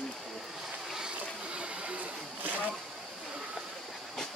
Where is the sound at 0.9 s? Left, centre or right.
Right.